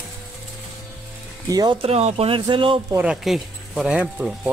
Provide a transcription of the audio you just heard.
Y otro vamos a ponérselo por aquí, por ejemplo.